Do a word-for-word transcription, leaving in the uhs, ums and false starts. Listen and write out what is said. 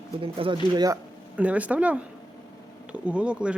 Будемо казати, дуже я не виставляв, то уголок лежить.